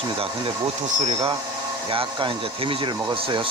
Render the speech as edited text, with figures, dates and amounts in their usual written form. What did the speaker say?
근데 모터 소리가 약간 이제 데미지를 먹었어요.